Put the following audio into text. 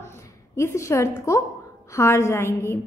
इस शर्त को हार जाएंगे।